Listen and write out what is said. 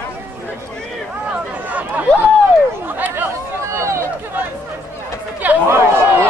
Woo!